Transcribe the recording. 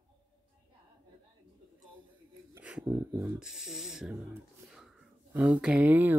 417. Okay.